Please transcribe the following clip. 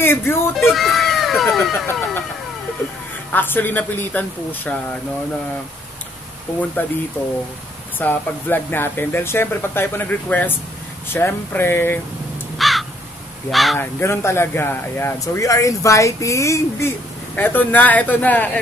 Beauty! Actually, napilitan po siya, no, na pumunta dito sa pag-vlog natin. Dahil syempre, pag tayo po nag-request, syempre, yan, ganun talaga. Ayan. So, we are inviting, eto na, eto na.